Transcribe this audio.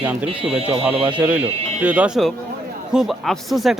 আন্তরিক শুভেচ্ছা ও ভালোবাসা রইল। প্রিয় দর্শক, খুব আফসোস একটা।